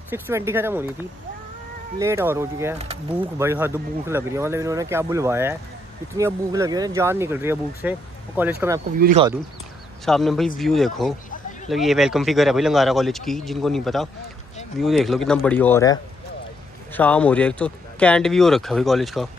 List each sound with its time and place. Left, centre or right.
0.1 s speech: centre
2.0 s speech: centre
8.9 s speech: right
10.0 s speech: centre